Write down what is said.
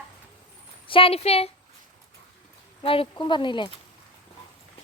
ഷാനിഫേ, വഴുക്കും പറഞ്ഞില്ലേ?